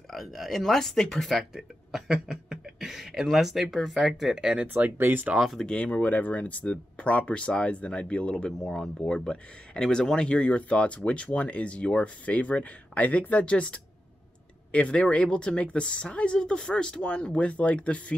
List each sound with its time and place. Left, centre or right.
0.1 s speech: centre
1.5 s speech: centre
4.9 s speech: right
5.7 s speech: left